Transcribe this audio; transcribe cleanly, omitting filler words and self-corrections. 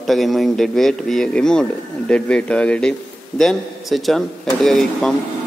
After removing dead weight, we removed dead weight already. Then switch on hydraulic pump.